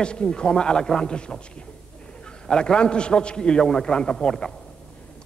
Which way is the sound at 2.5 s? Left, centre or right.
Left.